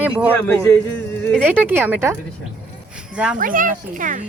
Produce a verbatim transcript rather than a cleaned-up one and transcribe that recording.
ভরপুর। এই যে এটা কি আম এটা? জাম।